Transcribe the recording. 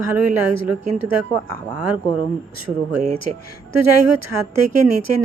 ভালোই লাগছিলো, কিন্তু দেখো আবার গরম শুরু হয়েছে। তো যাই হোক, ছাদ থেকে নিচে।